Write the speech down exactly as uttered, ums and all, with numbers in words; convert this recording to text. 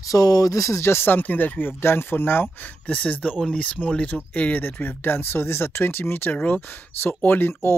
So this is just something that we have done for now. This is the only small little area that we have done. So this is a twenty meter row. So all in all,